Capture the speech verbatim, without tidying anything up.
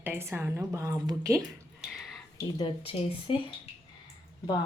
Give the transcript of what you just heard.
పెట్టేశాను బాబుకి. ఇది వచ్చేసి బా.